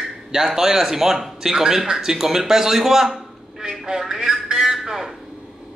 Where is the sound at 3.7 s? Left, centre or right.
Centre.